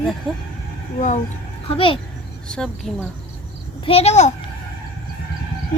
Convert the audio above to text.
দেখো। ওয়াও, হবে। সব গিমা। ফেলে দেবো।